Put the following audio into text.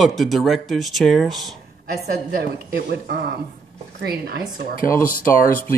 Look, the director's chairs. I said that it would create an eyesore. Can all the stars please?